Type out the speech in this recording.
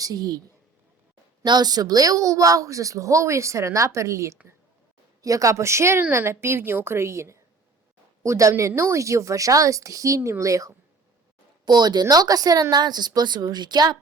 Всеїдні. На особливу увагу заслуговує сарана перлітна, яка поширена на півдні України. У давнину її вважали стихійним лихом. Поодинока сарана за способом життя.